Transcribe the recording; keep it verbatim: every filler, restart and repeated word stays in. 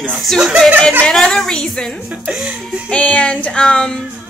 Stupid, and men are the reason. And um.